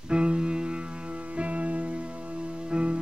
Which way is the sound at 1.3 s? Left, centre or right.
Right.